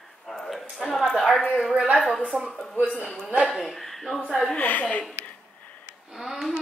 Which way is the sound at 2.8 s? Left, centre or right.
Right.